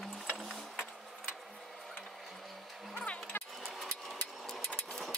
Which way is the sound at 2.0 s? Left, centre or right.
Centre.